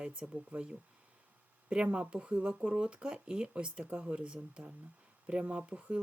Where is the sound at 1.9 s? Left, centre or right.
Right.